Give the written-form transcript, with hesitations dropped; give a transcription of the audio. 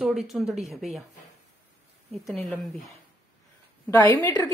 चौड़ी चुंदड़ी है भैया, इतनी लंबी है, 2.5 मीटर की।